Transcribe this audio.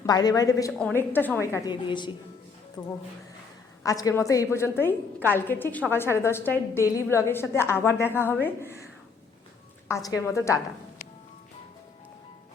বাইরে বাইরে বেশ অনেকটা সময় কাটিয়ে দিয়েছি। তো আজকের মতো এই পর্যন্তই। কালকে ঠিক সকাল 10:30টায় ডেলি ব্লগের সাথে আবার দেখা হবে। আজকের মতো টাটা।